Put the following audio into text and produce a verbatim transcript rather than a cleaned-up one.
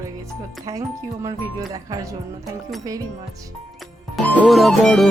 গেছিলো। Thank you আমার video দেখার জন্য, thank you very much. ওরা বড়।